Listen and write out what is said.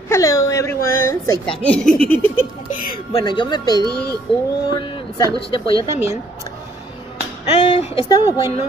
Hello everyone, soy Tami. Bueno, yo me pedí un sándwich de pollo también. Estaba bueno.